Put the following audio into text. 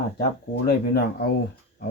จับคู่เลยพี่น้องเอา